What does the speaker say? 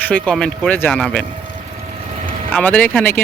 অবশ্যই কমেন্ট করে জানাবেন। আমাদের এখানে।